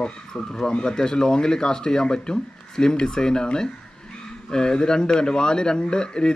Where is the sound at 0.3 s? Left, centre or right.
Centre.